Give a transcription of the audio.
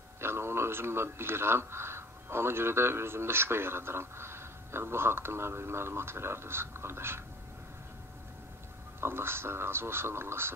Yəni onu özüm mən bilirəm. Ona görə də özümdə şübhə yaradıram. Yəni bu haqda mənə bir məlumat verərdiniz, qardaş. Allah sizdən razı olsun. Allah sizə.